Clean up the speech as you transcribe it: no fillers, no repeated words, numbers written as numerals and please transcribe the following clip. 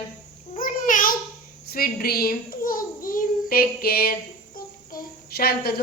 Good night. Sweet dream. Take care. शांत.